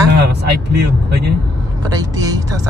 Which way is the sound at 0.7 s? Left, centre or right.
Right.